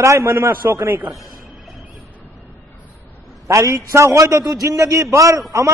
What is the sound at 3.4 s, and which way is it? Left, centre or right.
A man's voice, right.